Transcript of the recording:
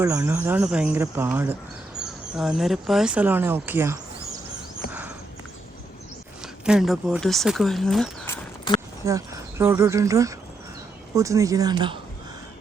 അതാണ് ഭയങ്കര പാട്. നിരപ്പായ സ്ഥലമാണെങ്കിൽ ഓക്കെയാ. ഉണ്ടോ ബോർഡേഴ്സൊക്കെ വരുന്നത്? റോഡോഡെൻഡ്രോൺ പൂത്ത് നിൽക്കുന്നുണ്ടോ?